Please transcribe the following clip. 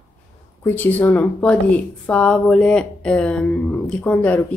Qui ci sono un po' di favole di quando ero piccola.